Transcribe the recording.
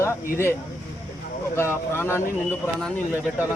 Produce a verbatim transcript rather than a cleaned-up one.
ఇదే ఒక ప్రాణాన్ని, నిండు ప్రాణాన్ని నిలబెట్టాలని.